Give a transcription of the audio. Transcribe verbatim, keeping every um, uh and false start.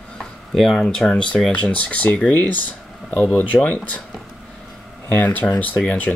The arm turns three hundred sixty degrees, elbow joint, hand turns three hundred.